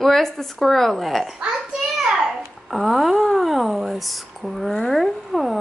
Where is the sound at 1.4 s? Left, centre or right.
Centre.